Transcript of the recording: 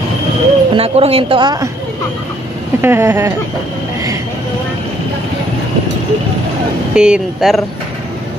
Nah, kurang entuk ah. Pinter.